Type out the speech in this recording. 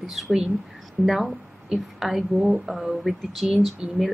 The screen. Now if I go with the change email.